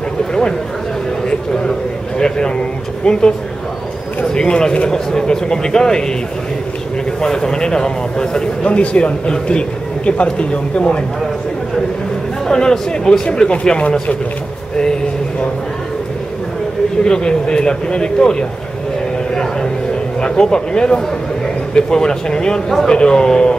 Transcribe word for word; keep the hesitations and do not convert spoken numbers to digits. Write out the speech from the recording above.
Este, pero bueno, esto todavía quedan muchos puntos, seguimos en una situación complicada y yo creo que jugando de esta manera vamos a poder salir. ¿Dónde hicieron el clic? ¿En qué partido? ¿En qué momento? No, no lo sé, porque siempre confiamos en nosotros. Eh, yo creo que desde la primera victoria, eh, en, en la Copa primero, después bueno, allá en Unión, pero...